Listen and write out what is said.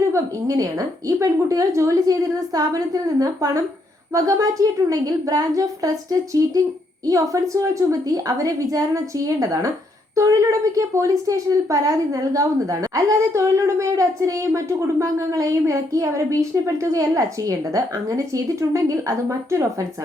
രൂപം ഇങ്ങനെയാണ്. ഈ പെൺകുട്ടികൾ ജോലി ചെയ്തിരുന്ന സ്ഥാപനത്തിൽ നിന്ന് പണം വകമാറ്റിയിട്ടുണ്ടെങ്കിൽ breach of trust, cheating ഈ ഒഫൻസുകൾ ചുമത്തി അവരെ വിചാരണ ചെയ്യേണ്ടതാണ്. തൊഴിലുടമയ്ക്ക് പോലീസ് സ്റ്റേഷനിൽ പരാതി നൽകാവുന്നതാണ്. അല്ലാതെ തൊഴിലുടമയുടെ അച്ഛനെയും മറ്റു കുടുംബാംഗങ്ങളെയും ഇറക്കി അവരെ ഭീഷണിപ്പെടുത്തുകയല്ല ചെയ്യേണ്ടത്. അങ്ങനെ ചെയ്തിട്ടുണ്ടെങ്കിൽ അത് മറ്റൊരു ഒഫൻസാണ്.